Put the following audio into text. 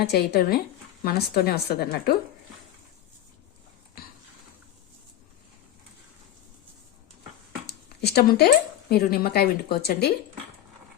చేయితోనే మనసుతోనే వస్తుంది అన్నట్టు. ఇష్టం ఉంటే మీరు నిమ్మకాయ పిండుకోవచ్చండి.